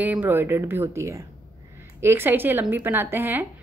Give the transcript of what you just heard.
Embroidered भी होती है। एक साइड से लंबी पहनाते हैं।